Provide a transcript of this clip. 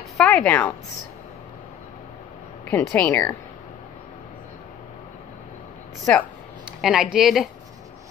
5 ounce container. So, and I did